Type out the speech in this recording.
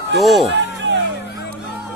Do.